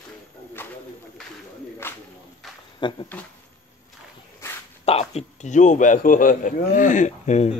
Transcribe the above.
Tak video mbak aku.